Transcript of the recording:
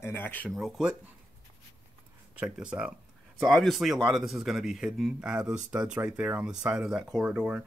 In action real quick. Check this out. So obviously a lot of this is going to be hidden. I have those studs right there on the side of that corridor.